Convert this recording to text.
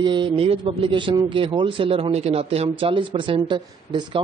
ये नीरज पब्लिकेशन के होलसेलर होने के नाते हम 40% डिस्काउंट।